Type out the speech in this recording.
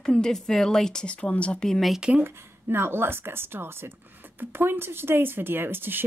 Second of the latest ones I've been making. Now let's get started. The point of today's video is to show